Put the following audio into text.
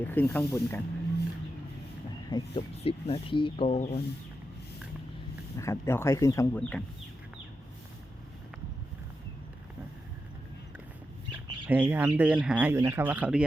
ขึ้นข้างบนกัน ให้จบ10 นาทีก่อน นะครับ เดี๋ยวค่อยขึ้นข้างบนกัน พยายามเดินหาอยู่นะครับ ว่าเขาเรียก